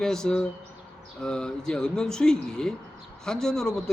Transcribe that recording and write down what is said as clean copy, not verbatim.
이제 얻는 수익이 한전으로부터.